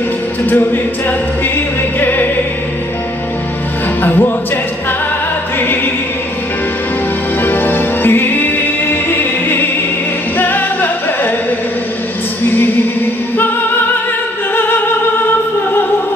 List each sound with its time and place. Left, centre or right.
2.0 s music: left
4.0 s music: left
7.4 s music: left
12.4 s music: left
14.5 s music: left